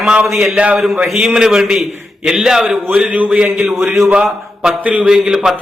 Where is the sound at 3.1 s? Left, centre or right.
Right.